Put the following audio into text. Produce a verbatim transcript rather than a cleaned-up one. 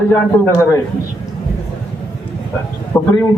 Horizontal reservation. Supreme.